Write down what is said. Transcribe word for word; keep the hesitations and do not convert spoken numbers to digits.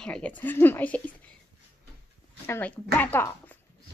Hair gets in my face. I'm like, back off.